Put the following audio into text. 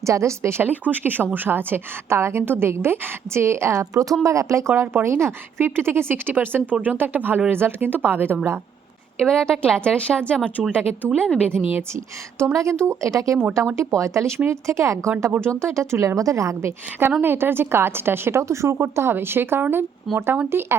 যাদের স্পেশালি খুশকির সমস্যা আছে তারা কিন্তু দেখবে যে প্রথমবার অ্যাপ্লাই করার পরেই না 50 থেকে 60% পর্যন্ত একটা ভালো রেজাল্ট কিন্তু পাবে তোমরা। এবার একটা ক্ল্যাচারের সাহায্যে আমার চুলটাকে তুলে আমি বেঁধে নিয়েছি। তোমরা কিন্তু এটাকে মোটামুটি 45 মিনিট থেকে 1 ঘন্টা পর্যন্ত এটা চুলের মধ্যে রাখবে, কেননা এটার যে কাজটা সেটাও তো শুরু করতে হবে, সেই কারণে মোটামুটি।